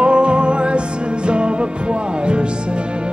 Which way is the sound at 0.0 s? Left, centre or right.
Right.